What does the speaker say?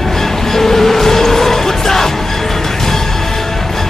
こっちだ。